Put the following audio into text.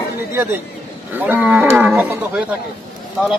দিয়ে দেই, অনেক পছন্দ হয়ে থাকে তাহলে।